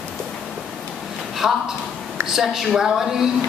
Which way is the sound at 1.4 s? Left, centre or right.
Centre.